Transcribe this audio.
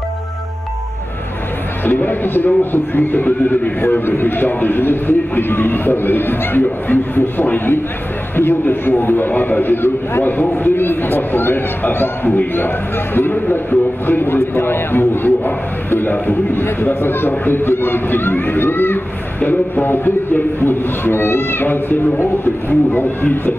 Les voilà qui s'élancent pour cette deuxième épreuve, le prix Charles de Ginestet, prix du ministère de l'Agriculture à 12% et demi, toujours des chevaux anglo-arabes âgés de 3 ans, 2300 mètres à parcourir. Le long de la corde, très bon départ pour Jora de la Brune, qui va passer en tête devant les tribunes. Jolie galope en deuxième position. Au troisième rang se trouve ensuite.